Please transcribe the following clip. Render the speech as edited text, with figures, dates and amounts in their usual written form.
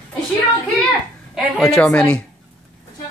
And she don't care. And Watch out, Minnie.